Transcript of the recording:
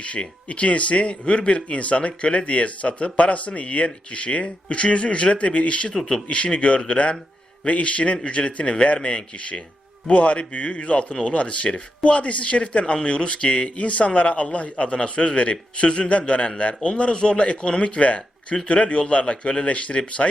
Kişi. İkincisi hür bir insanı köle diye satıp parasını yiyen kişi. Üçüncüsü ücretle bir işçi tutup işini gördüren ve işçinin ücretini vermeyen kişi. Buhari Büyü 106 nolu hadis-i şerif. Bu hadis-i şeriften anlıyoruz ki insanlara Allah adına söz verip sözünden dönenler, onları zorla ekonomik ve kültürel yollarla köleleştirip sahip